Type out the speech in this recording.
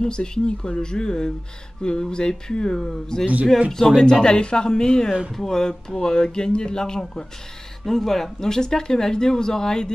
Bon, c'est fini quoi, le jeu, vous avez plus à vous embêter d'aller farmer pour gagner de l'argent quoi. Donc voilà, donc j'espère que ma vidéo vous aura aidé.